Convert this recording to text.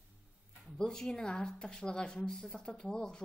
Бұл жүйенің артықшылығы жұмыссыздықты толық.